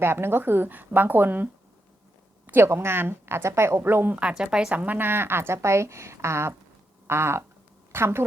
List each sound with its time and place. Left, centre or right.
0.0 s a woman's voice: right
2.5 s a woman's voice: right
4.1 s a woman's voice: centre
4.7 s a woman's voice: right